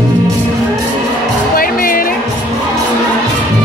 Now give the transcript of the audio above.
Wait a minute.